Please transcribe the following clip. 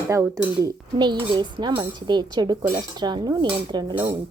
అవుతుంది. నెయ్యి వేసినా మంచిదే, చెడు కొలెస్ట్రాల్ను నియంత్రణలో.